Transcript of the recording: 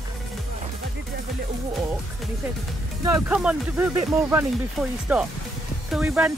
I did have a little walk and he said, no, come on, do a bit more running before you stop. So we ran.